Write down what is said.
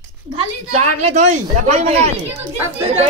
चाट ले धोई या पानी मंगा ले।